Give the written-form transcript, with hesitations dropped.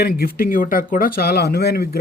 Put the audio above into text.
Gifting ఇవ్వటానికి కూడా చాలా అనువైన విగ్రహం.